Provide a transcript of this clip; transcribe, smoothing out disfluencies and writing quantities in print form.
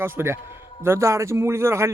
असू द्या, जर झाडाची मुळी जर हल्ली.